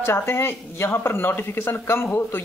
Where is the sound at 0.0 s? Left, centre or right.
Left.